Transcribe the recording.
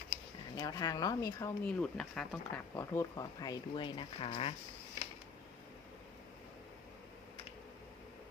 แนวทางเนาะมีเข้ามีหลุดนะคะ ต้องกราบขอโทษขออภัยด้วยนะคะ